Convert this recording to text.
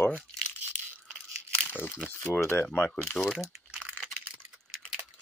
Hoping to score that Michael Jordan.